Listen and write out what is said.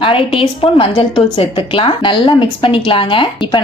அரை டீஸ்பூன் மஞ்சள் தூள் சேர்த்துக்கலாம். நல்லா மிக்ஸ் பண்ணிக்கலாங்க. இப்போ